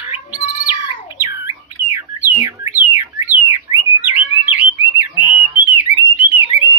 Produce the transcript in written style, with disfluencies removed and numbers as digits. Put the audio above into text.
(no speech)